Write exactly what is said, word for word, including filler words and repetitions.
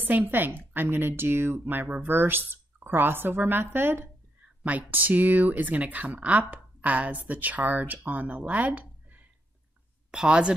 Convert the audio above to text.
Same thing. I'm gonna do my reverse crossover method. My two is gonna come up as the charge on the lead. Positive.